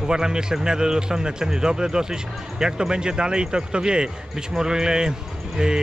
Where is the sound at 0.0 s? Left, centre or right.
Centre.